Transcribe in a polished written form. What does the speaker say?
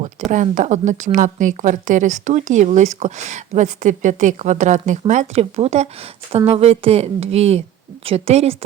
Оренда однокімнатної квартири студії близько 25 квадратних метрів буде становити 2400.